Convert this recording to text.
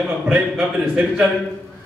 Kama Prime Cabinet Secretary.